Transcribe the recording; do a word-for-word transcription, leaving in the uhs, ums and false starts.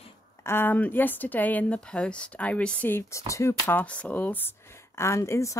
Um, yesterday in the post I received two parcels, and inside